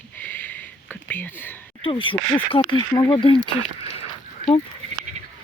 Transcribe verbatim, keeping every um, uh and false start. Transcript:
Капець. Товчок лускатий, молоденький. Оп.